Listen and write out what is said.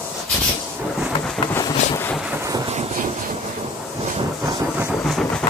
(no speech)